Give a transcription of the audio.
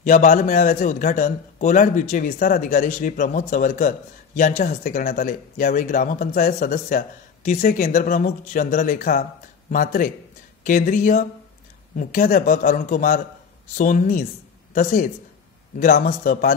या बालमेळाव्याचे उद्घाटन कोलाड बीटचे विस्तार अधिकारी श्री प्रमोद चवरकर यांच्या हस्ते करण्यात आले. यावेळी ग्रामपंचायत सदस्या तिसे केंद्रप्रमुख चंद्रलेखा म्हात्रे, केंद्रीय मुख्याध्यापक अरुणकुमार सोननीस तसेच ग्रामस्थ, पालक.